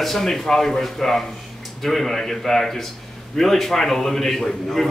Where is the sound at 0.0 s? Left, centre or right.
Centre.